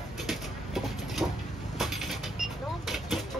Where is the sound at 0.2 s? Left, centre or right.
Centre.